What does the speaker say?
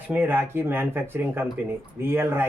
Lakshmi Rakhi manufacturing company, VL.